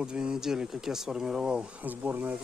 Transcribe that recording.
2 недели, как я сформировал сборный.